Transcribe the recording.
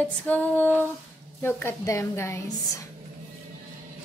Let's go. Look at them, guys.